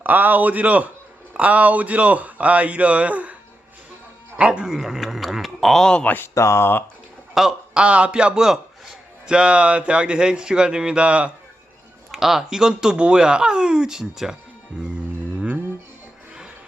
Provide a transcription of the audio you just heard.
아, 어지러. 아, 어지러. 아, 이런. 아, 맛있다. 아, 앞이 안 보여. 자, 대학님 생일 축하드립니다. 아, 이건 또 뭐야? 아유, 진짜.